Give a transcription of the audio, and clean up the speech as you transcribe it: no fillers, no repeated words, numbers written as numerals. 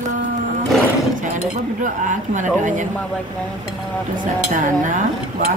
Jangan lupa berdoa. Gimana doanya? Dosa dana wa.